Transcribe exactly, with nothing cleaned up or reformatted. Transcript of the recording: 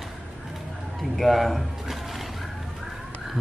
Tiga.